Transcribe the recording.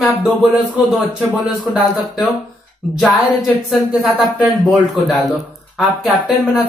आप दो बॉलर्स को, दो अच्छे बॉलर्स को डाल सकते हो। जाय रिचर्डसन के साथ आप ट्रेंट बोल्ट को डाल दो, आप कैप्टन बना।